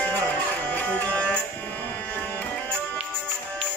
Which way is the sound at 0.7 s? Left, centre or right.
Centre.